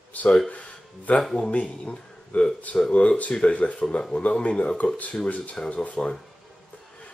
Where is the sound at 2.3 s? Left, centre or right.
Left.